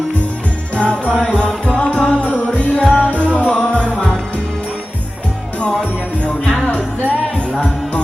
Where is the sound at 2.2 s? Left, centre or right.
Left.